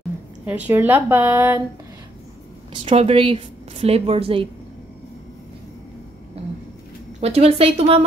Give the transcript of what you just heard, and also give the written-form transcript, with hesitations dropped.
Here's your laban. Strawberry flavor Zayt. What you will say to Mama?